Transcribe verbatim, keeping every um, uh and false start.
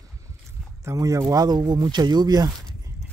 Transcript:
Está muy aguado, hubo mucha lluvia.